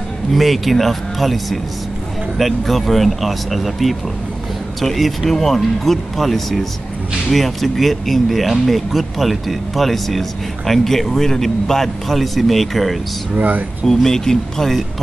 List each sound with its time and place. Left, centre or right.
0.3 s speech: centre
13.3 s speech: right
13.8 s speech: centre